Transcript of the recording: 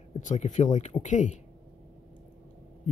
It's like I feel like, okay,